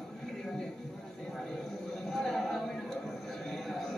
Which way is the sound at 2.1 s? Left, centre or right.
Centre.